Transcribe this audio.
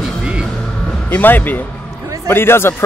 TV. He might be. But he does a